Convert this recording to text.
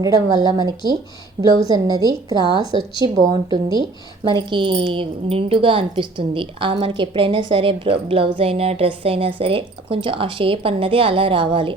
ఉండడం వల్ల మనకి బ్లౌజ్ అన్నది క్రాస్ వచ్చి బాగుంటుంది, మనకి నిండుగా అనిపిస్తుంది. మనకి ఎప్పుడైనా సరే బ్లౌజ్ అయినా డ్రెస్ అయినా సరే కొంచెం ఆ షేప్ అన్నది అలా రావాలి.